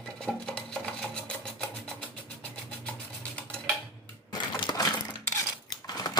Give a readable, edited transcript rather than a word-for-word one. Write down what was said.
(no speech)